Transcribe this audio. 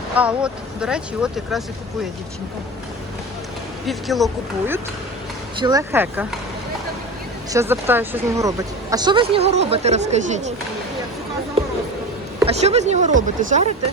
А от, до речі, от якраз і купує дівчинка. Пів кіло купують. Філе хека. Зараз запитаю, що з нього робить. А що ви з нього робите, розкажіть? А що ви з нього робите? Жарите?